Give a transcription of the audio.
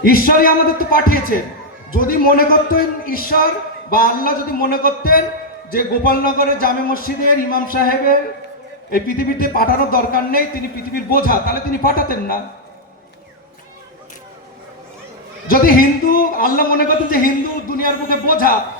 ঈশ্বরই আমাদের তো পাঠিয়েছেন। যদি মনে করতেন ঈশ্বর বা আল্লাহ যদি মনে করতেন যে গোপালনগরের জামে মসজিদের ইমাম সাহেবের এই পৃথিবীতে পাঠানোর দরকার নেই, তিনি পৃথিবীর বোঝা, তাহলে তিনি পাঠাতেন না। যদি হিন্দু আল্লাহ মনে করতেন যে হিন্দু দুনিয়ার বুকে বোঝা,